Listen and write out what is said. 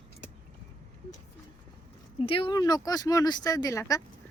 देऊ नकोस म्हणूस तर दिला का?